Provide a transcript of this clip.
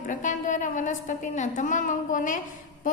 પ્રકાંડ દ્વારા વનસ્પતિના તમામ અંગોને.